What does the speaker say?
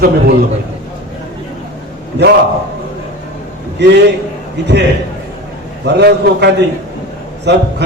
कमी बोललं पाहिजे. जेव्हा की इथे बऱ्याच लोकांनी सब.